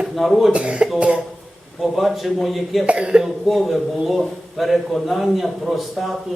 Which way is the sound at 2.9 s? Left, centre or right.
Centre.